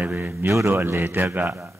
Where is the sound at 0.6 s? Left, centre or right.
Right.